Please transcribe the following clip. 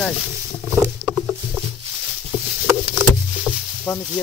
Память.